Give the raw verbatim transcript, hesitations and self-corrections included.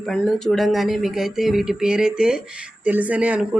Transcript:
పండ్లు చూడంగానే మీకైతే వీటి పేరైతే తెలుసనే అనుకు.